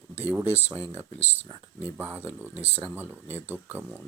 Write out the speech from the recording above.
దేవుడే స్వయంగా పిలుస్తున్నాడు. నీ బాధలు, నీ శ్రమలు, నీ దుఃఖము,